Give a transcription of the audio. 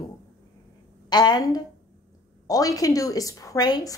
And all you can do is pray.